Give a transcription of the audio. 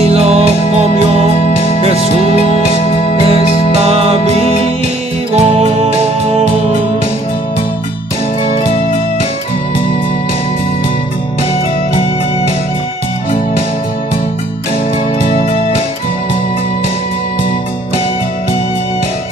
Lo comió, Jesús está vivo.